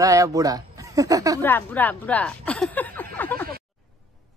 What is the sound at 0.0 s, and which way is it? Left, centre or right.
Speech, centre.